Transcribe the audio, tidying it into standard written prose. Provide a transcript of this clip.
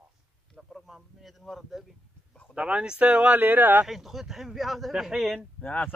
لە قوڕگمان بمێنێتن وەڕ دەبین. طبعا ئیستا وا لێرە. تحين تخوي تحين بيها. تحين.